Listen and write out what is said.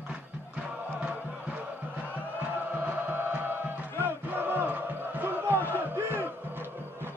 זהו, tout le monde.